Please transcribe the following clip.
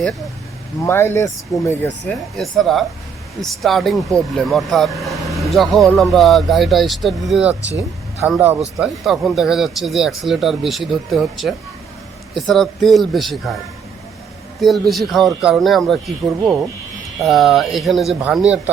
এর মাইলেজ কমে গেছে। এছাড়া স্টার্টিং প্রবলেম, অর্থাৎ যখন আমরা গাড়িটা স্টার্ট দিতে যাচ্ছি ঠান্ডা অবস্থায়, তখন দেখা যাচ্ছে যে অ্যাক্সেলেটার বেশি ধরতে হচ্ছে। এছাড়া তেল বেশি খায়। তেল বেশি খাওয়ার কারণে আমরা কি করব, এখানে যে ভার্নিয়ারটা।